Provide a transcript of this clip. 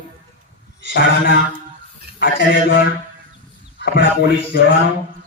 શાળાના આચાર્યગણ, આપણા પોલીસ જવાનો.